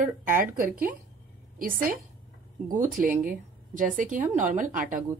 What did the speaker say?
Add करके इसे गूंथ लेंगे, जैसे कि हम नॉर्मल आटा गूंथ।